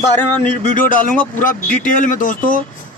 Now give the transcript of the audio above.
बारे में वीडियो डालूंगा पूरा डिटेल में दोस्तों।